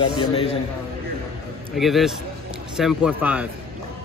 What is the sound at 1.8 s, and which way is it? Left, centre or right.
Speech, centre.